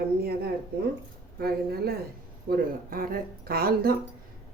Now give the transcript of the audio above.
கம்மியாக தான் இருக்கணும். அதனால் ஒரு அரை கால் தான்.